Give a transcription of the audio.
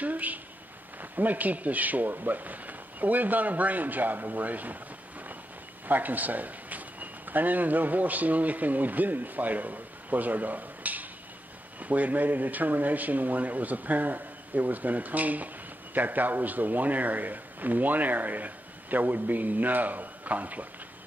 I'm going to keep this short, but we've done a brilliant job of raising her. I can say it. And in the divorce, the only thing we didn't fight over was our daughter. We had made a determination when it was apparent it was going to come that that was the one area there would be no conflict.